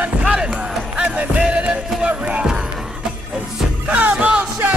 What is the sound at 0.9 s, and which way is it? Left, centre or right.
Music, right.